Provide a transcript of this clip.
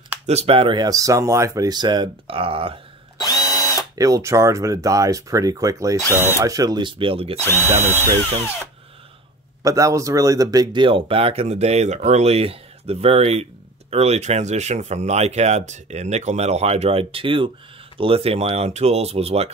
This battery has some life, but he said it will charge, but it dies pretty quickly, so I should at least be able to get some demonstrations. But that was really the big deal. Back in the day, the very early transition from NiCad and nickel metal hydride to the lithium ion tools was what